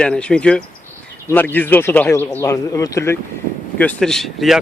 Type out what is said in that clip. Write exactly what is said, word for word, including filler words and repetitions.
Yani çünkü bunlar gizli olsa daha iyi olur Allah'ın izniyle. Öbür türlü gösteriş, riya.